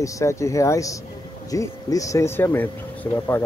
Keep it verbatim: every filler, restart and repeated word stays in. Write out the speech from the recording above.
Sete reais de licenciamento. Você vai pagar.